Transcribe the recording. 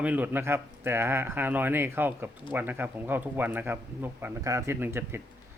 ไม่หลุดนะครับ แต่ฮานอยนี่เข้าเกือบทุกวันนะครับ ผมเข้าทุกวันนะครับทุกวันนะครับอาทิตย์หนึ่งจะผิด